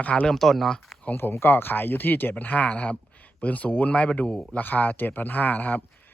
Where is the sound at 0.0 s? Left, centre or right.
Left.